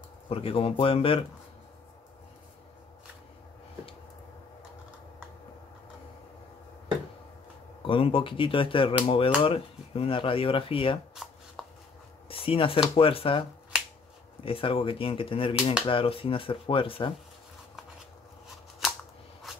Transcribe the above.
Porque como pueden ver, con un poquitito de este removedor y una radiografía, sin hacer fuerza, es algo que tienen que tener bien en claro, sin hacer fuerza.